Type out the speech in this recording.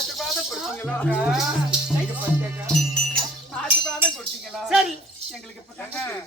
ஆசீர்வாதம் கொடுத்தீங்களா? ஆசீர்வாதம் கொடுத்தீங்களா? சரி. எங்களுக்கு இப்ப.